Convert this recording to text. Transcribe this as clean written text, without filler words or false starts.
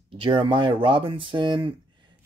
Jeremiah Robinson.